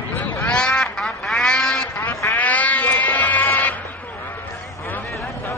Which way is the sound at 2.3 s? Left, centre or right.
Left.